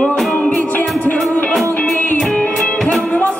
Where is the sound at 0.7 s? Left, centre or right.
Left.